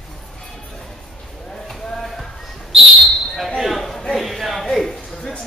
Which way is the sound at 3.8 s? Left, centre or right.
Centre.